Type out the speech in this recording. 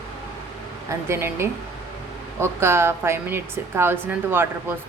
అంతేనండి. ఒక 5 మినిట్స్ కావాల్సినంత వాటర్ పోసుకొని.